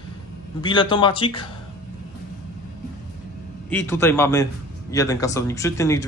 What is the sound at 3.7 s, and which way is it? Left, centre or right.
A man's voice, centre.